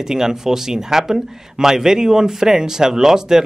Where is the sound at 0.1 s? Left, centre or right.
Centre.